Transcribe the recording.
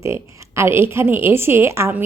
আর এখানে এসে আমি